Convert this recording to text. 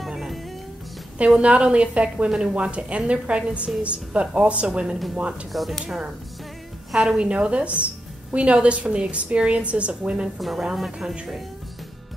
Women. They will not only affect women who want to end their pregnancies, but also women who want to go to term. How do we know this? We know this from the experiences of women from around the country.